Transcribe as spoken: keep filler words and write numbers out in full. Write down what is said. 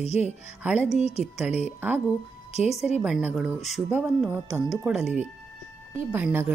ಹಳದಿ, ಕಿತ್ತಳೆ ಹಾಗೂ ಕೇಸರಿ ಬಣ್ಣಗಳು ಶುಭವನ್ನು ತಂದುಕೊಡಲಿವೆ. ಈ ಬಣ್ಣಗಳು.